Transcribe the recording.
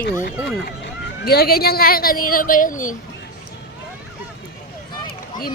Oo na. Ginaganyan nga yan kanina pa yun eh.